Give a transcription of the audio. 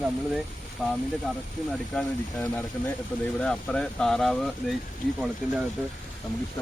നമ്മളിത് ഫാമിന്റെ കറക്റ്റ് നടുക്കാണ് നടക്കുന്നത്. ഇപ്പൊ ഇവിടെ അപ്പുറം താറാവ്, ഈ കുളത്തിന്റെ അകത്ത് നമുക്ക്.